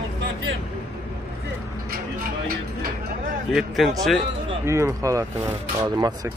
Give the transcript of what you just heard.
7 iyun holati mana hozir.